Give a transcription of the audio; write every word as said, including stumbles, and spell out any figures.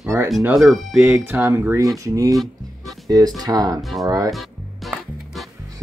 All right, another big time ingredient you need is thyme, all right? So